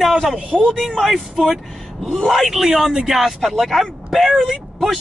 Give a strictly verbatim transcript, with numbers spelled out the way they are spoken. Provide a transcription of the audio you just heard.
Now is I'm holding my foot lightly on the gas pedal, like I'm barely pushing.